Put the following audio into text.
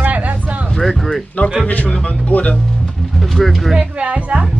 Write that song? Gregory. No, Gregory Tune, man. Border. Gregory. Gregory Isaacs.